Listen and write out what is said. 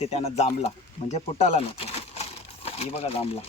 ते त्यांना जांभला म्हणजे फुटायला नको. ही बघा जांभला.